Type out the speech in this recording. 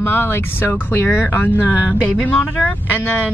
Like so clear on the baby monitor. And then